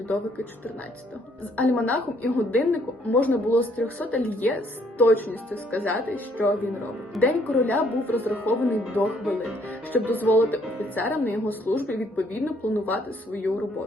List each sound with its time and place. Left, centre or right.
1.5 s a woman's voice: left
7.2 s a woman's voice: left